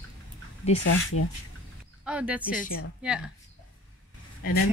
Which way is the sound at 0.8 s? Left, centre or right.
Left.